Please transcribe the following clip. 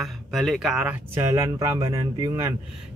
Balik ke arah Jalan Prambanan Piyungan.